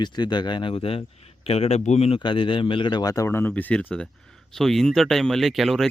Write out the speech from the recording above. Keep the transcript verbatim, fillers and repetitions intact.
ಬಿಸಿಲಿದ್ದಾಗ ಏನಾಗುತ್ತೆ, ಕೆಳಗಡೆ ಭೂಮಿನೂ ಕಾದಿದೆ, ಮೇಲ್ಗಡೆ ವಾತಾವರಣನೂ ಬಿಸಿ ಇರ್ತದೆ. ಸೊ ಇಂಥ ಟೈಮಲ್ಲಿ ಕೆಲವು ರೈತರು.